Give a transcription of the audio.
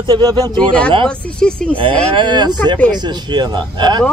TV Aventura, né? Obrigado, Vou assistir sim, sempre, nunca sempre perco. Assistindo, tá bom?